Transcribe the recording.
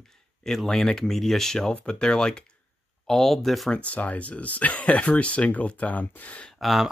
Atlantic Media shelf, but they're like all different sizes every single time.